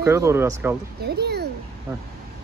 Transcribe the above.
Yukarı doğru biraz kaldır. Heh.